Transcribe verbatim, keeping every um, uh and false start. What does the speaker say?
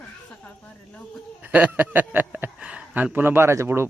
सकाळपारी लवकर. आणि पुन्हा बाराच्या पुढं.